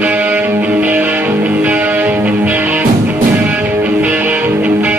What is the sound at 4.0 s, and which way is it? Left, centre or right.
Music, right.